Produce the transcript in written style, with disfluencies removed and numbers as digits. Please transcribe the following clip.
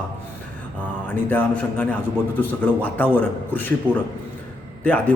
आणि त्या अनुषंगाने आजूबाजूचं सगळं वातावरण कृषीपूरक ते.